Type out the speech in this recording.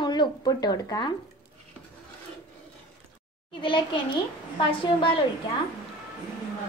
നുള്ളു ഉപ്പിട്ട് കൊടുക്കാം. ഇതിലേക്ക് ഇനി പശുവും പാൽ ഒഴിക്കാം.